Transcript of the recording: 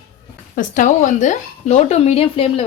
இப்போ ஸ்டவ் வந்து low to medium ஃப்ளேமில்.